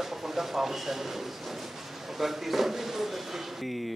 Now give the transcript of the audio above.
తప్పకుండా ఫార్మసీ అనేది తీసుకుంటాం. ఒకవేళ తీసుకుంటే ఇప్పుడు.